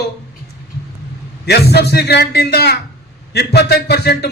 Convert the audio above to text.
SFC ಗ್ರಾಂಟ್ನಿಂದ 25%.